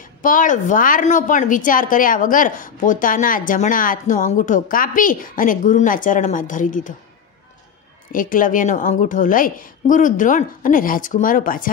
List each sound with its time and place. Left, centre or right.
0.2 s a woman's voice: left
8.1 s a woman's voice: left